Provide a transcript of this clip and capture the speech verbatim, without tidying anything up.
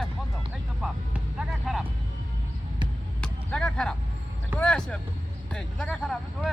বল দাও, এই তো পা, জায়গা খারাপ, জায়গা খারাপ, দৌড়ে আসে, এই জায়গা খারাপ, দৌড়ে।